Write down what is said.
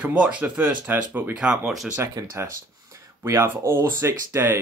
Can watch the first test, but we can't watch the second test. We have all 6 days.